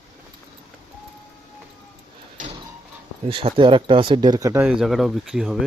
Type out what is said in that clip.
এর সাথে আর একটা আছে 1.5 কাঠা, এই জায়গাটাও বিক্রি হবে।